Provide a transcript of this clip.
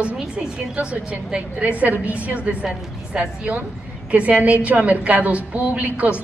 2.683 servicios de sanitización que se han hecho a mercados públicos,